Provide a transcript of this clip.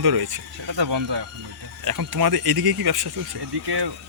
রয়েছে। সেটা তো বন্ধ এখন ওইটা। এখন তোমাদের এদিকে কি ব্যবসা চলছে? এদিকে।